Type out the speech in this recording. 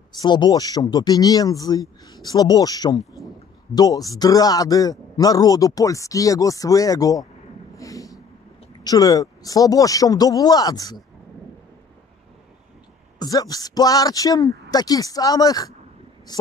Słabością do pieniędzy, słabością do zdrady narodu polskiego swego, czyli słabością do władzy. Ze wsparciem takich samych.